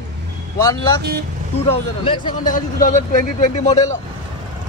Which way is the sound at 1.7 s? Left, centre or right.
Centre.